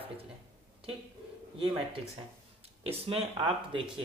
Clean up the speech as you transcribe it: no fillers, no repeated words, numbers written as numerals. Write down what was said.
लिख लें, ठीक। ये मैट्रिक्स है, इसमें आप देखिए।